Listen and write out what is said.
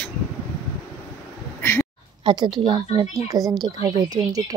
अच्छा, तो यहाँ पे मैं अपनी कज़न के घर गई थी, उनके।